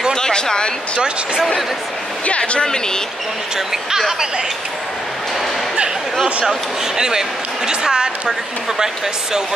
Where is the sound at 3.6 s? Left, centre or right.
Centre.